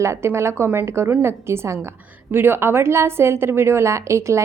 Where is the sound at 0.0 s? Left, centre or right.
Right.